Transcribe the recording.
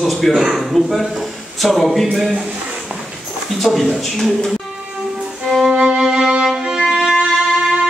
Zbiera grupę, co robimy i co widać.